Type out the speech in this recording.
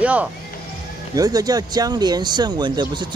有一个叫江连胜文的，不是。